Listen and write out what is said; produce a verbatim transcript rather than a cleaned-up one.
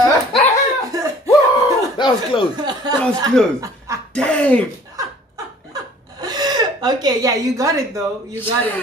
Woo! That was close. That was close. Dang. Okay, yeah, you got it though. You got it.